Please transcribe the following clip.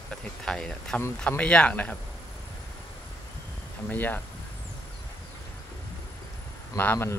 ประเทศไทยทำไม่ยากนะครับ ทำไม่ยาก ม้ามัน